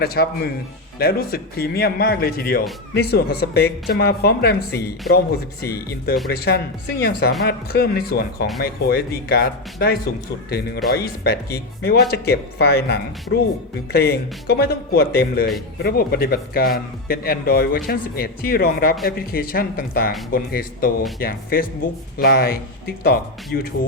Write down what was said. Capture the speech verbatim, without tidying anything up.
ระชับมือ และรู้สึกพรีเมียมมากเลยทีเดียว ในส่วนของสเปคจะมาพร้อมแรม สี่ รอม หกสิบสี่ Interpolation ซึ่งยังสามารถเพิ่มในส่วนของ Micro SD card ได้สูงสุดถึง หนึ่งร้อยยี่สิบแปด กิก ไม่ว่าจะเก็บไฟล์หนัง รูป หรือเพลง ก็ไม่ต้องกลัวเต็มเลย ระบบปฏิบัติการเป็น Android เวอร์ชันสิบเอ็ด ที่รองรับแอปพลิเคชันต่างๆ บน Play Store อย่าง Facebook Line TikTok YouTube.